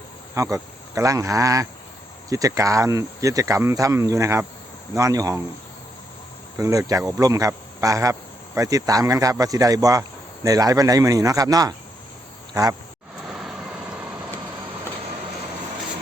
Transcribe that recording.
เฮาก็กำลังหา กิจกรรมทำอยู่นะครับ นอนอยู่ห้อง เพิ่งเลิกจากอบรมครับไปครับ ไปติดตามกันครับว่าสิได้บ่ได้หลายปานใดมื้อนี้เนาะครับเนาะ ครับ